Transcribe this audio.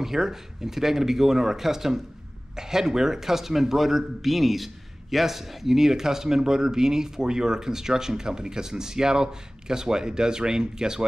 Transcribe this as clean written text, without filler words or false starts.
Here, and today I'm going to be going over custom headwear, custom embroidered beanies. Yes, you need a custom embroidered beanie for your construction company, because in Seattle, guess what? It does rain. Guess what?